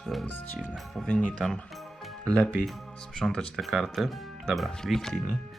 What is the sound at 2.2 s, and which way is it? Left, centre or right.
Speech, left.